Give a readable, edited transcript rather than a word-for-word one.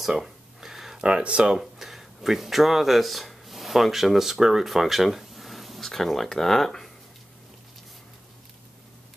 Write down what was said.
Alright, so if we draw this function, the square root function, it's kind of like that.